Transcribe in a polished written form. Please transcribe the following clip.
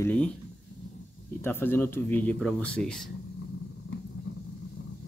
Ele aí. E tá fazendo outro vídeo aí pra vocês.